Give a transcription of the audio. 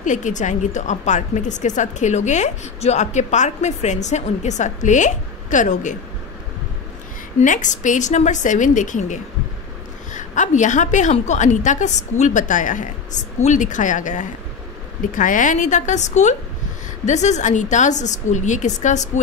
लेके जाएंगी। तो आप पार्क में किसके साथ खेलोगे? जो आपके पार्क में फ्रेंड्स हैं उनके साथ प्ले करोगे। Next page number 7 देखेंगे। अब यहाँ पे हमको अनीता का स्कूल बताया है, स्कूल दिखाया गया है, दिखाया है अनीता का school. This is Anita's school. ये किसका स्कूल?